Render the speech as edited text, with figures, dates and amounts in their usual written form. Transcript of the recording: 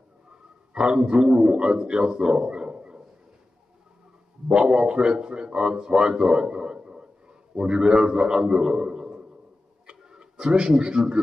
Han Solo als erster, Boba Fett als zweiter und diverse andere. Zwischenstücke.